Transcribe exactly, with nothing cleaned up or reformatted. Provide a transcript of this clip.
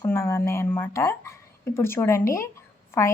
దాన్నే అనమాట. ఇప్పుడు చూడండి, ఫైవ్.